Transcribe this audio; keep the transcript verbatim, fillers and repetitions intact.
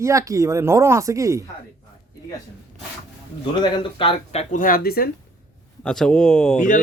ইয়া কি মানে নরম আছে কি? আরে ভাই, এদিকে আসেন, ধরে দেখেন তো কার কার- কোথায় হাত দিছেন। আচ্ছা, ও। বিড়াল।